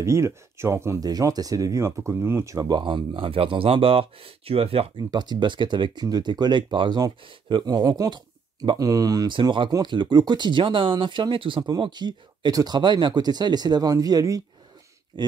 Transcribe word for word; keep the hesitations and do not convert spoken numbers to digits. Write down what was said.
Ville, tu rencontres des gens, tu essaies de vivre un peu comme tout le monde. Tu vas boire un, un verre dans un bar, tu vas faire une partie de basket avec une de tes collègues, par exemple. Euh, on rencontre, bah, on, ça nous raconte le, le quotidien d'un infirmier, tout simplement, qui est au travail, mais à côté de ça, il essaie d'avoir une vie à lui.